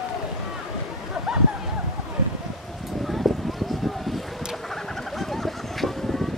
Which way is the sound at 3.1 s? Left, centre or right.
Centre.